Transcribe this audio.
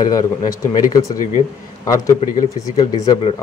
தான் இருக்கும். Next medical certificate, orthopaedically physical disabled.